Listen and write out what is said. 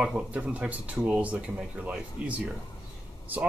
Talk about different types of tools that can make your life easier. So